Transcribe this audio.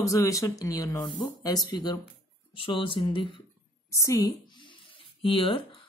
Observation in your notebook as figure shows in the C here.